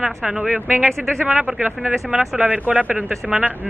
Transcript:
O sea, no veo. Vengáis entre semana porque los fines de semana suele haber cola, pero entre semana